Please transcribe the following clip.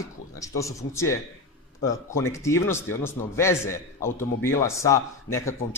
Znači, to su funkcije konektivnosti, odnosno veze automobila sa nekakvom.